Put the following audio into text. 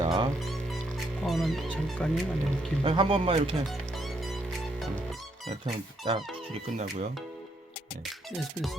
파워는 잠깐이 아니면 길. 한 번만 이렇게 하면 딱 추출이 끝나고요. 에스프레소.